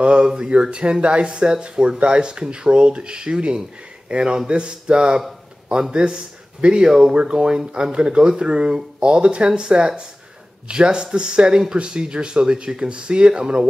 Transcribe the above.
Of your 10 dice sets for dice controlled shooting. And on this video, I'm going to go through all the 10 sets, just the setting procedure so that you can see it. I'm going to